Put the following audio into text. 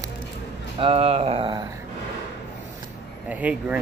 I hate Grinch.